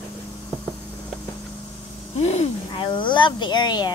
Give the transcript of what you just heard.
I love the area.